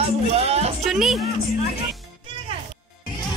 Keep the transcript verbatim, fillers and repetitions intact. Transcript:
चुन्नी।